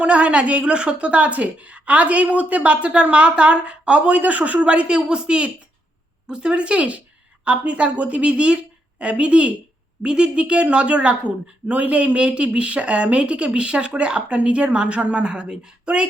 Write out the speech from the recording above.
মনে হয় না যে এগুলো সত্যতা আছে? আজ এই মুহূর্তে বাচ্চাটার মা তার অবৈধ শ্বশুরবাড়িতে উপস্থিত, বুঝতে পেরেছিস? আপনি তার গতিবিধির বিধির দিকে নজর রাখুন, নইলে এই মেয়েটিকে বিশ্বাস করে আপনার নিজের মান সম্মান হারাবেন। তোর এই।